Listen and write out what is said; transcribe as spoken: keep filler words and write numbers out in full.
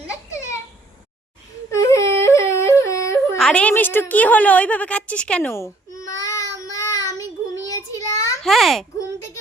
আরে মিষ্টু, কি হলো? ওইভাবে কাঁদছিস কেন? মা, মা, আমি ঘুমিয়েছিলাম। হ্যাঁ। ঘুম থেকে।